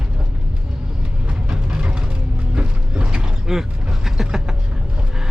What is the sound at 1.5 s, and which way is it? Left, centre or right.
Mechanisms, centre.